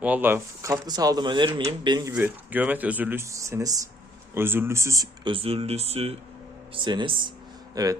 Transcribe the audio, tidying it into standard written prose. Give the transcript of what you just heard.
Vallahi katkı sağladım, önerir miyim? Benim gibi geometri özürlüseniz, özürlüsüyseniz, evet.